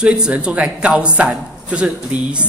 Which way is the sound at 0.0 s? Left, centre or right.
Centre.